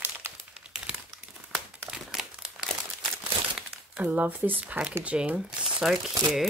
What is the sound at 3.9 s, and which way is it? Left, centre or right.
Speech, right.